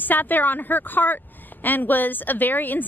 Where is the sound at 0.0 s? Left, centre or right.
Left.